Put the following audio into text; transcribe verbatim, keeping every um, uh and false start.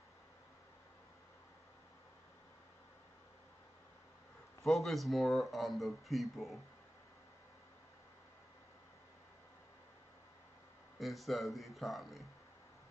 Focus more on the people instead of the economy.